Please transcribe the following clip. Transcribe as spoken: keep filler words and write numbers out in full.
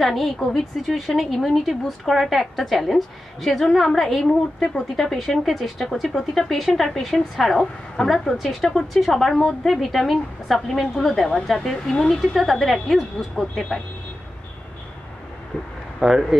জানি এই কোভিড সিচুয়েশনে ইমিউনিটি বুস্ট করাটা একটা চ্যালেঞ্জ, সেজন্য আমরা এই মুহূর্তে প্রতিটা পেশেন্টকে চেষ্টা করছি, প্রতিটা পেশেন্ট আর পেশেন্ট ছাড়াও আমরা চেষ্টা করছি সবার মধ্যে ভিটামিন সাপ্লিমেন্টগুলো দেওয়ার, যাতে ইমিউনিটিটা তাদের at least boost করতে পারে। আর।